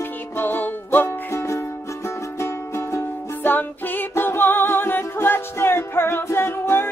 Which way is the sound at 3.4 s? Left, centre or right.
Left.